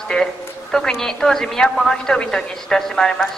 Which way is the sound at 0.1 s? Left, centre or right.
Centre.